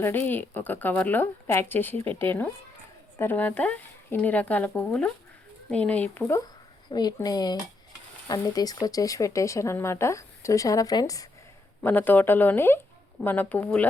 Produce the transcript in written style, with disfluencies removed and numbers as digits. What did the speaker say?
Already ఒక కవర్లో pack చేసి పెట్టాను. తర్వాత ఇన్ని రకాల పువ్వులు నేను ఇప్పుడు వీటిని అన్నీ తీసుకొచ్చేసి పెట్టేశాను అనమాట. చూసారా ఫ్రెండ్స్, మన తోటలోని మన పువ్వుల.